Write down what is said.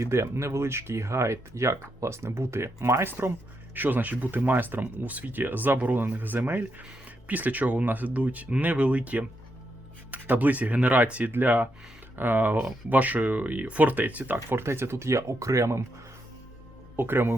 Йде невеличкий гайд, як, власне, бути майстром, що значить бути майстром у світі заборонених земель. Після чого у нас йдуть невеликі таблиці генерації для вашої фортеці. Так, фортеця тут є окремою.